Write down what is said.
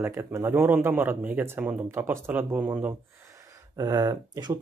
Mert nagyon ronda marad, még egyszer mondom, tapasztalatból mondom, és